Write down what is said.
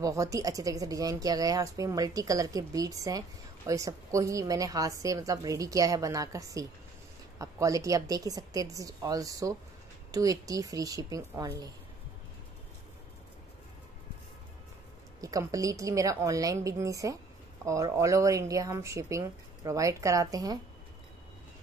बहुत ही अच्छे तरीके से डिजाइन किया गया है। उस पर मल्टी कलर के बीड्स हैं और ये सबको ही मैंने हाथ से मतलब रेडी किया है बनाकर। सी आप क्वालिटी आप देख ही सकते हैं। This is also 280 free shipping only. ये कम्प्लीटली मेरा ऑनलाइन बिजनेस है और ऑल ओवर इंडिया हम शिपिंग प्रोवाइड कराते हैं।